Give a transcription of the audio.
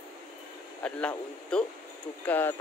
Adalah untuk tukar.